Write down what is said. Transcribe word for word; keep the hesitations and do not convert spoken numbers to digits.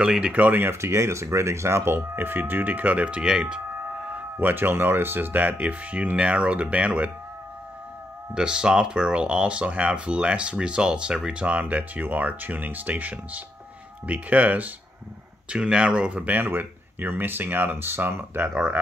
Decoding F T eight is a great example. If you do decode F T eight, what you'll notice is that if you narrow the bandwidth, the software will also have less results every time that you are tuning stations, because too narrow of a bandwidth, you're missing out on some that are